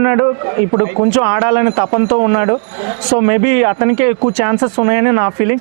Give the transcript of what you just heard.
ఇప్పుడు కొంచెం ఆడాలని తపంతో ఉన్నాడు. సో మేబీ అతనికే ఎక్కువ ఛాన్సెస్ ఉన్నాయని నా ఫీలింగ్.